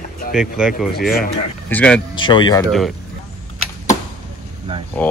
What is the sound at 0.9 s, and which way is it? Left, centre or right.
Speech, left.